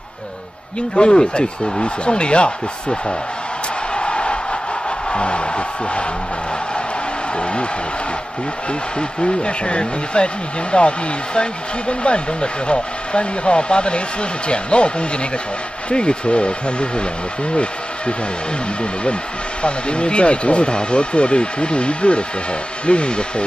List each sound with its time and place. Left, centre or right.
0.9 s speech: left
3.9 s a sound: left
5.1 s music: left
9.2 s speech: left
19.6 s speech: left